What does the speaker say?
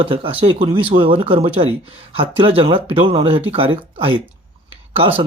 पथक असे एकूण 20 वन कर्मचारी हत्तीला जंगलात पिटवून लावण्यासाठी कार्यरत आहेत. काल.